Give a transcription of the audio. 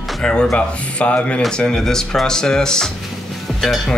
All right, we're about 5 minutes into this process. Definitely.